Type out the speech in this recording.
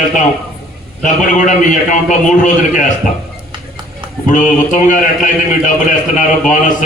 వెళ్తాం. డబ్బులు కూడా మీ అకౌంట్లో 3 రోజులకే వేస్తాం. ఇప్పుడు ఉత్తమ్ గారు ఎట్లయితే మీ డబ్బులు వేస్తున్నారో బోనస్.